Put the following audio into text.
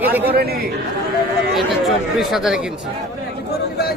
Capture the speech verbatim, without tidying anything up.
এটা চব্বিশ হাজারে কিনছে।